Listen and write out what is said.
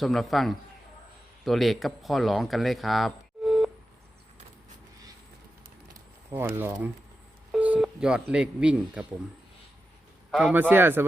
ชมรับฟัง ตัวเลขกับพ่อหลองกันเลยครับ พ่อหลอง สุดยอดเลขวิ่งครับผม เข้ามาเชียร์ส